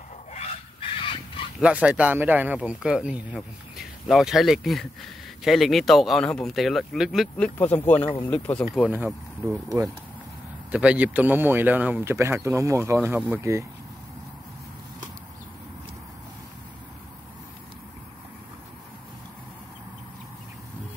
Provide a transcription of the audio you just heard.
ละสายตาไม่ได้นะครับผมก็นี่นะครับผมเราใช้เหล็กนี่ตอกเอานะครับผมแต่ลึกลึกลึกพอสมควรนะครับผมลึกพอสมควรนะครับดูอ้วน จะไปหยิบต้นมะม่วงอีกแล้วนะครับผมจะไปหักต้นมะม่วงเขานะครับเมื่อกี้